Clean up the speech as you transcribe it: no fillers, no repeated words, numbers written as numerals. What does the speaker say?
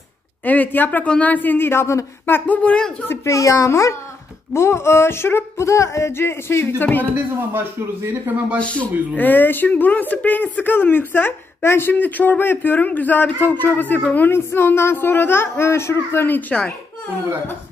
Evet Yaprak, onlar senin değil, ablanın. Bak bu burun spreyi Yağmur. Bu şurup, bu da şey vitamin. Şimdi bunlara ne zaman başlıyoruz Zeynep? Hemen başlıyor muyuz bunlara? Şimdi burun spreyini sıkalım Yüksel. Ben şimdi çorba yapıyorum. Güzel bir tavuk çorbası yapıyorum. Onun içsin, ondan sonra da şuruplarını içer. Bunu bırak.